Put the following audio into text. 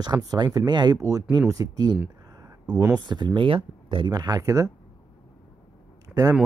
مش 75%، هيبقوا 62.5% تقريبا حاجة كده، تمام.